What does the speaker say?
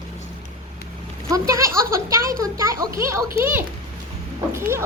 สนใจอ๋อสนใจสนใจ โอเค โอเค โอเค